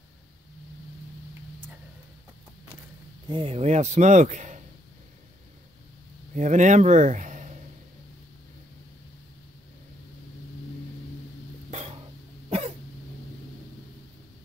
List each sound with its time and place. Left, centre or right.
3.3 s speech: centre
6.3 s speech: right
11.7 s a sound: right
12.4 s cough: right